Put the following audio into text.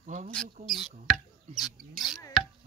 Wabugo koma ko.